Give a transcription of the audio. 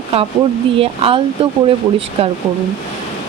কাপড় দিয়ে আলতো করে পরিষ্কার করুন।